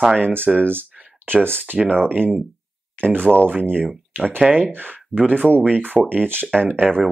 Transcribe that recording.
sciences just, you know, involving you. Okay? Beautiful week for each and every.